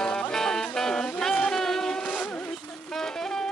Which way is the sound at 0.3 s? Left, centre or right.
Centre.